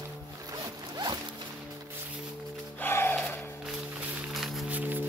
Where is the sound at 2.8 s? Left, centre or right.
Left.